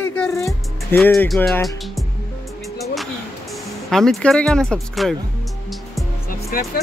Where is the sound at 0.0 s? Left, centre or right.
Centre.